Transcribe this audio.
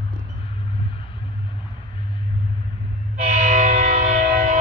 (no speech)